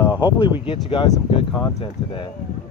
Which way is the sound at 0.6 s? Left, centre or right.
Centre.